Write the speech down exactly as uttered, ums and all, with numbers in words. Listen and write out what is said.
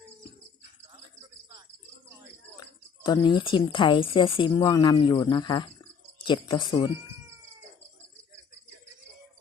ตอนนี้ทีมไทยเสื้อสีม่วงนำอยู่นะคะ เจ็ดต่อศูนย์